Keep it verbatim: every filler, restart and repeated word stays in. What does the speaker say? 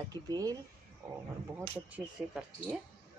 की बेल और बहुत अच्छे से करती है।